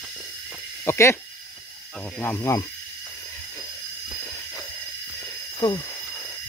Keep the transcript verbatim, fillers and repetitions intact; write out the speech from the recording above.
Okey. Oh, ngam ngam. Huh.